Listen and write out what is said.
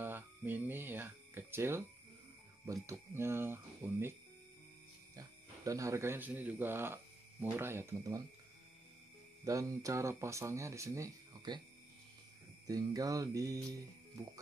Mini ya, kecil, bentuknya unik ya, dan harganya di sini juga murah ya teman-teman. Dan cara pasangnya di sini, oke, tinggal dibuka.